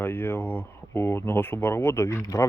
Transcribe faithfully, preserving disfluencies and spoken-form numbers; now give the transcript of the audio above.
Його у одного субаровода, він брав.